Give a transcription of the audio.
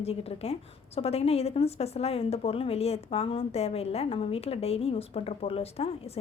செஞ்சுக்கிட்டு இருக்கேன். ஸோ பார்த்திங்கன்னா இதுக்குன்னு ஸ்பெஷலாக எந்த பொருளும் வெளியே வாங்கணும்னு தேவையில்லை. நம்ம வீட்டில் டெய்லியும் யூஸ் பண்ணுற பொருள் வச்சு தான்.